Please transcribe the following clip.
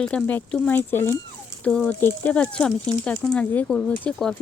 Welcome back to my channel. তো দেখতে পাচ্ছ আমি কিন্তু এখন আজকে করবো হচ্ছে কফি।